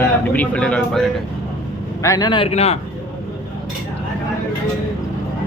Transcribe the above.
Mini filter coffee 18. அண்ணா, என்னென்ன இருக்குண்ணா?